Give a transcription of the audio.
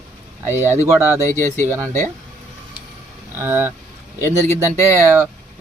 అది కూడా దయచేసి వినండి. ఏం జరిగిద్దంటే,